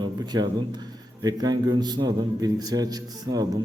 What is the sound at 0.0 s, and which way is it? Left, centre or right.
A man's voice, centre.